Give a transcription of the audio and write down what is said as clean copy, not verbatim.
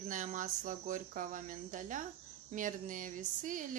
Масло горького миндаля, мерные весы.